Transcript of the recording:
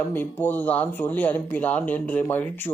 இப்போதுதான் சொல்லி அனுப்பினான் என்று மகிழ்ச்சி.